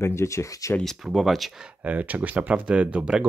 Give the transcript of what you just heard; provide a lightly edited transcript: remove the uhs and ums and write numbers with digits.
Będziecie chcieli spróbować czegoś naprawdę dobrego.